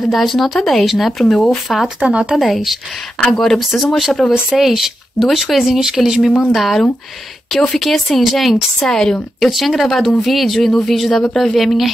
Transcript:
Nota 10, né? Pro meu olfato tá nota 10. Agora eu preciso mostrar pra vocês duas coisinhas que eles me mandaram, que eu fiquei assim, gente, sério, eu tinha gravado um vídeo e no vídeo dava pra ver a minha